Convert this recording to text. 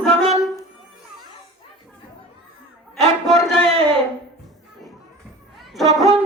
জামান এক পর্যায়ে যখন